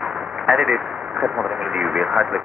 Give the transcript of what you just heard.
En dit is Gert van der Engelen die u weer hartelijk.